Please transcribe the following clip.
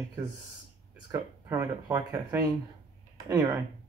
Because it's apparently got high caffeine. Anyway.